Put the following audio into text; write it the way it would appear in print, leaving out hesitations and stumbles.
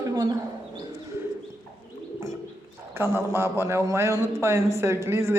Onu. Kanalıma abone olmayı unutmayın sevgili izleyiciler.